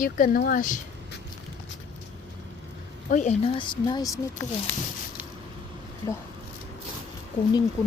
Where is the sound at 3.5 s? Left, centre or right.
Left.